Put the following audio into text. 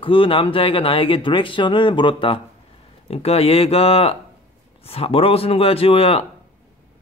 그 남자애가 나에게 direction을 물었다. 그러니까 얘가 뭐라고 쓰는 거야, 지호야?